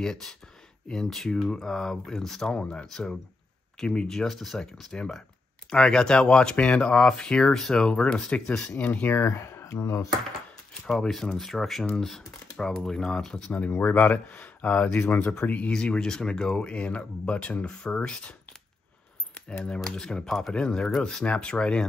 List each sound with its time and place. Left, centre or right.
0.0 s speech: centre
4.9 s speech: centre
7.5 s speech: centre
7.8 s speech: centre
9.2 s speech: left
9.7 s speech: left
10.9 s speech: centre
13.7 s speech: left
15.0 s speech: left
15.4 s speech: left
15.7 s speech: centre
19.6 s speech: centre